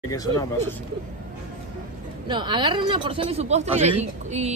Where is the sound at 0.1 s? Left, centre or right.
Centre.